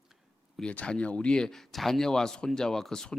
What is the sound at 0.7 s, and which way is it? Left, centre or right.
Speech, left.